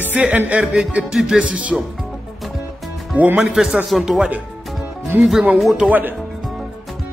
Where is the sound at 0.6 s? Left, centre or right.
Centre.